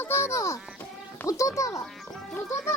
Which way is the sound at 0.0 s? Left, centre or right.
Left.